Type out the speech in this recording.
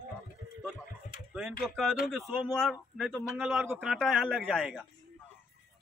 तो इनको कह दूं कि सोमवार नहीं तो मंगलवार को कांटा यहाँ लग जाएगा।